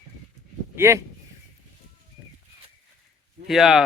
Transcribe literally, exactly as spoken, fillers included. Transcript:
ये या.